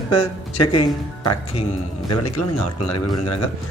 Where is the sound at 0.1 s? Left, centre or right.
Left.